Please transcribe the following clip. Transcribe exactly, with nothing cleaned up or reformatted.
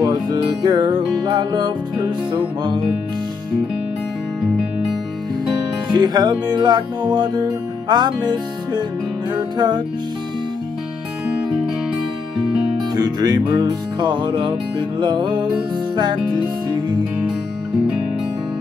Was a girl, I loved her so much. She held me like no other, I'm missing her touch. Two dreamers caught up in love's fantasy.